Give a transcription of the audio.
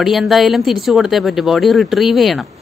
എന്തായാലും തിരിച്ചു കൊടുത്തേ പറ്റൂ, ബോഡി റിട്രീവ് ചെയ്യണം.